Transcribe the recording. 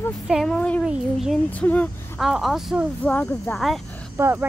A family reunion tomorrow. I'll also vlog that, but right